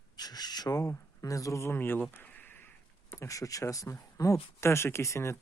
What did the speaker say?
Чи що? Незрозуміло, якщо чесно. Ну, теж якийсь і не.